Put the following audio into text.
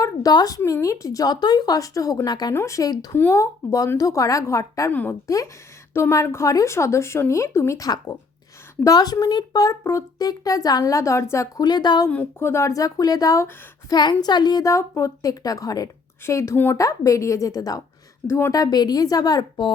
10 minute যতই কষ্ট হোক না কেন সেই ধুঁয়ো বন্ধ করা ঘরটার মধ্যে তোমার ঘরের সদস্য নিয়ে তুমি থাকো। 10 মিনিট পর প্রত্যেকটা জানলা দরজা খুলে দাও, মুখ্য দরজা খুলে দাও, ফ্যান চালিয়ে দাও, প্রত্যেকটা ঘরের সেই ধুঁয়োটা বেরিয়ে যেতে দাও। ধুঁয়োটা বেরিয়ে যাবার পর।